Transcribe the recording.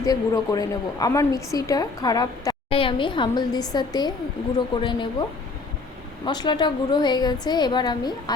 গুঁড়ো করে নেব। আমার মিক্সিটা খারাপ, তাই আমি হামলদিস্তাতে গুঁড়ো করে নেব। মশলাটা গুঁড়ো হয়ে গেছে। এবার আমি